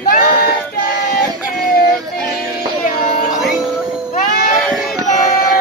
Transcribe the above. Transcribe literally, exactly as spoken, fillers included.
Birthday, dear Theo. Happy birthday.